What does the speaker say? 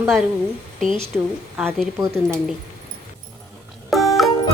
Sambar taste అదిరిపోతుందండి.